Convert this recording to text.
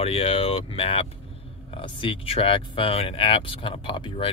Audio, map, seek, track, phone, and apps kind of pop you right